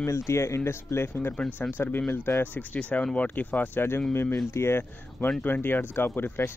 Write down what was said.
मिलती है, in display fingerprint sensor भी मिलता है, 67 वाट की फास्ट चार्जिंग भी मिलती है, 120 हर्ट्ज़ का आपको रिफ्रेश।